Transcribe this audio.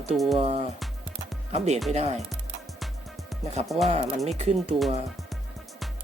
ตัว อัปเดตไม่ได้ นะครับ เพราะว่ามันไม่ขึ้นตัว